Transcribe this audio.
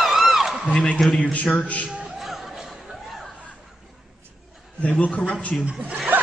They may go to your church. They will corrupt you.